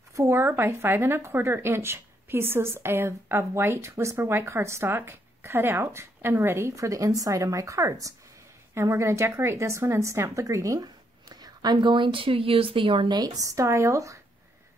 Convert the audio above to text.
4 by 5 1/4 inch pieces of white Whisper White cardstock cut out and ready for the inside of my cards. And we're going to decorate this one and stamp the greeting. I'm going to use the Ornate Style.